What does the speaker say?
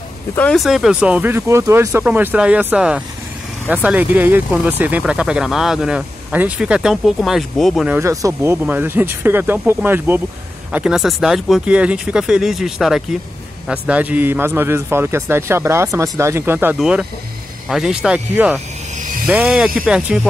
Então é isso aí, pessoal. Um vídeo curto hoje só pra mostrar aí essa alegria aí quando você vem pra cá, pra Gramado, né? A gente fica até um pouco mais bobo, né? Eu já sou bobo, mas a gente fica até um pouco mais bobo aqui nessa cidade, porque a gente fica feliz de estar aqui. A cidade, mais uma vez eu falo que a cidade te abraça, uma cidade encantadora. A gente tá aqui, ó, bem aqui pertinho.